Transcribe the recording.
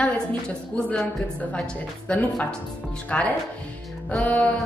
Nu aveți nicio scuză încât să nu faceți mișcare.